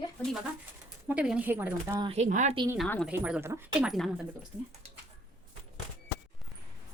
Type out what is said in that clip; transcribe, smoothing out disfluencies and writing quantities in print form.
ಬನ್ನಿ, ಇವಾಗ ಮೊಟ್ಟೆ ಬಿರಿಯಾನಿ ಹೇಗೆ ಮಾಡೋದು ಅಂತ, ಹೇಗೆ ಮಾಡ್ತೀನಿ ನಾನು ಅಂತ, ಹೇಗೆ ಮಾಡೋದು ಅಂತ, ಹೇಗೆ ಮಾಡ್ತೀನಿ ನಾನು ಅಂತ ಅಂದ್ಬಿಟ್ಟು ತೋರಿಸ್ತೀನಿ.